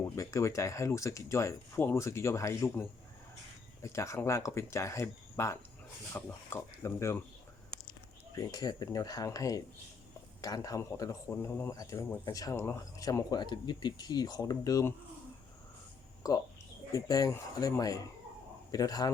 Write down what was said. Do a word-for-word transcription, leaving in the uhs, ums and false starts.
เบรกเกอร์ไปจ่ายให้ลูก circuit ย่อย พวกลูก circuit ย่อยไปให้ลูกหนึ่ง และจากข้างล่างก็เป็นจ่ายให้บ้านนะครับเนาะก็เดิมๆเพียงแค่เป็นแนวทางให้การทำของแต่ละคนนะครับเนาะมันอาจจะไม่เหมือนกันช่างเนาะช่างบางคนอาจจะยึดติดที่ของเดิมๆก็เปลี่ยนแปลงอะไรใหม่ เป็นแนวทาง